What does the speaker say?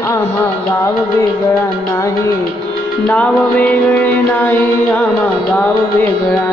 आम्हा गाव वेगळा नाही. नाव वेगळे नाही, आम्हा गाव वेगळा.